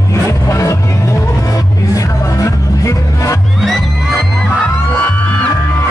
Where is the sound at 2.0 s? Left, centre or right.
Left.